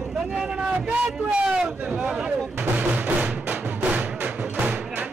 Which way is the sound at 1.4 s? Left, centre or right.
Centre.